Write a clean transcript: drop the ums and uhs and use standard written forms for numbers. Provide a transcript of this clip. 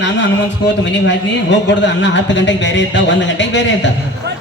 ನಾನು ಅನುಮಾನಿಸ್ಕೋತ ಮನೆಗೆ ಹಾದ್ನಿ. ಹೋಗ್ಬಾರ್ದು. ಅನ್ನ 10 ಗಂಟೆಗೆ ಬೇರೆ ಇದ್ದ, 1 ಗಂಟೆಗೆ ಬೇರೆ ಇದ್ದ.